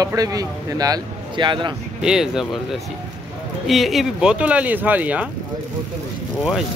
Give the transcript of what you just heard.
کپڑے بھی تے نال چادراں۔ اے زبردست جی۔ اے بھی بوتل والی ساری، ہاں؟ واہ۔